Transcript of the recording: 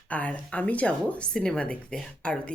আর আমি যাব সিনেমা দেখতে আরতি।